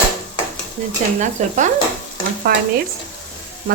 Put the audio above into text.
ಚೆನ್ನಾಗಿ ಸ್ವಲ್ಪ ಒಂದು 5 ಮಿನಿಟ್ಸ್.